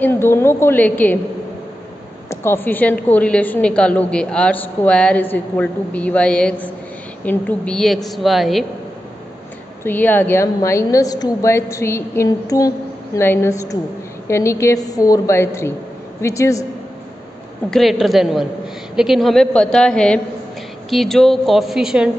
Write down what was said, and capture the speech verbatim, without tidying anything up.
इन दोनों को लेके कॉफिशेंट कोरिलेशन निकालोगे, r square is equal to b y x into b x y, तो ये आ गया minus two by three into minus two, यानी कि four by three, which is greater than one. लेकिन हमें पता है कि जो कॉफिशेंट।